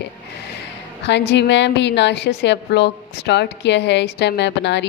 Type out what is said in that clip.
हाँ जी, मैं भी नाश्ते से अब व्लॉग स्टार्ट किया है। इस टाइम मैं बना रही।